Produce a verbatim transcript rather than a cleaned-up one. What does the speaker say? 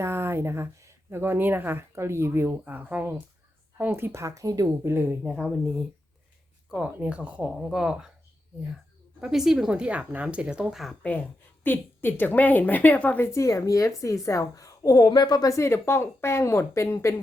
ได้นะคะ แล้วก็นี่นะคะก็รีวิวอ่าห้อง ห้องที่พักให้ดูไปเลยนะคะ วันนี้ ก็เนี่ยค่ะของก็ เนี่ยค่ะป้าพิซี่เป็นคนที่อาบน้ำเสร็จแล้วต้องทาแป้ง ติดติดจากแม่เห็นไหมแม่ป้าพิซี่อ่ะมี FC แซวโอ้โหแม่ป้าพิซี่เดี๋ยวป้องแป้งหมดเป็นเป็น